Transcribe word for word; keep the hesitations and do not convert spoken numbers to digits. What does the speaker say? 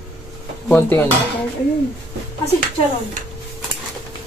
Konting ano. Ayun. Kasi chicharon.